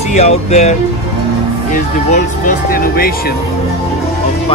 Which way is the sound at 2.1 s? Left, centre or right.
Left.